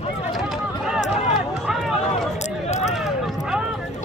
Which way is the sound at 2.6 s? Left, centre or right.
Left.